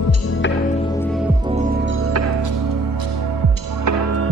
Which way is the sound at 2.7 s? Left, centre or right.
Right.